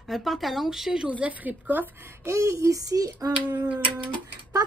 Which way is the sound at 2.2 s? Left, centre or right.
Right.